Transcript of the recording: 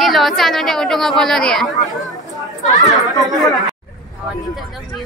ᱞᱚᱪᱟ ᱱᱚᱰᱮ ᱩᱰᱩᱝᱚᱜ ᱵᱚᱞᱚ ᱨᱮᱭᱟᱜ᱾ ᱱᱤᱛᱚᱜ ᱫᱚ ᱦᱩᱭᱩᱜ।